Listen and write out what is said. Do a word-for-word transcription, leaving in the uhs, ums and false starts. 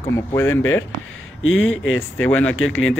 Como pueden ver. Y este, bueno, aquí el cliente